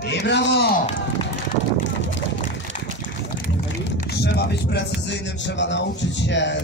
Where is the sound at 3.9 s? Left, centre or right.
Left.